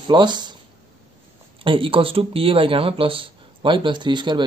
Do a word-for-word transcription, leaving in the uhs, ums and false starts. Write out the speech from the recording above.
Plus A equals to P A by gamma plus Y plus three square by.